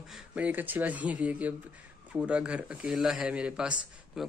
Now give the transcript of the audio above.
भाई एक अच्छी बात ये भी है कि अब पूरा घर अकेला है मेरे पास, तो मैं।